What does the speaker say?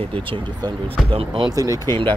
They did change the fenders because I don't think they came that.